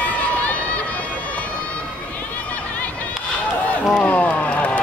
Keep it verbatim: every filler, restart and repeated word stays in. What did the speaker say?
あ。